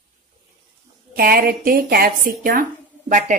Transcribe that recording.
Carrot, capsicum, butter.